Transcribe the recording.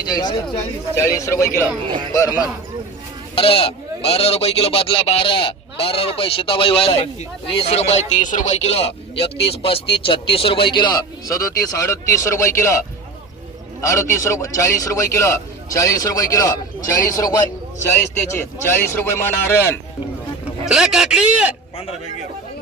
40 रुपये किलो. बर मग 12 12 रुपये किलो बदला 12 12 रुपये सीताबाई वाय. 20 रुपये, 30 रुपये किलो, 31, 35, 36 रुपये किलो, 37, 38 रुपये किलो, 38 रुपये, 40 रुपये किलो, 40 रुपये किलो, 40 रुपये, 40 त्याचे 40 रुपये मान आरण. चला काकडी. 15.